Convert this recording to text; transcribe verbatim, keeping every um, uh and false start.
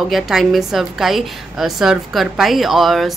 हो गया टाइम में सर्व का सर्व कर पाई और।